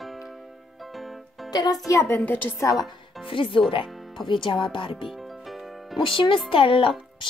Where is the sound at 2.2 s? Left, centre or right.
Left.